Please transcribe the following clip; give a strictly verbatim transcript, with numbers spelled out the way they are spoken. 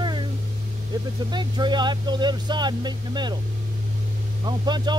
If it's a big tree, I'll have to go to the other side and meet in the middle. I'm gonna punch all.